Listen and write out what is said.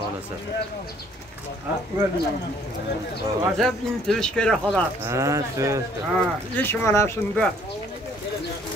Xohlasa. Ajab intilish kerak xolos. Ha, shu. Ha, ish mana shunda.